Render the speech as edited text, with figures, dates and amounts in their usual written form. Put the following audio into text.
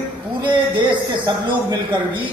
पूरे देश के सब लोग मिलकर भी।